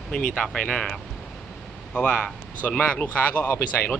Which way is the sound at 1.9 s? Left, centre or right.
Left.